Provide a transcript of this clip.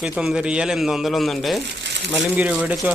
39 రియాలు 800 ఉందండి. మళ్ళీ మీరు వీడియో.